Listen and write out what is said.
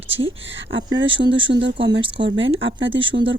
আপনারা সুন্দর সুন্দর কমেন্টস করবেন, আপনাদের সুন্দর।